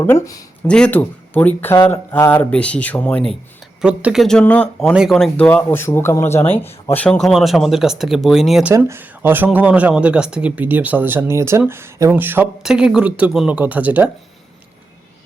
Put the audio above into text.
করবেন, যেহেতু পরীক্ষার আর বেশি সময় নেই। প্রত্যেকের জন্য অনেক অনেক দোয়া ও শুভকামনা জানাই। অসংখ্য মানুষ আমাদের কাছ থেকে বই নিয়েছেন, অসংখ্য মানুষ আমাদের কাছ থেকে পিডিএফ সাজেশন নিয়েছেন এবং সবথেকে গুরুত্বপূর্ণ কথা যেটা,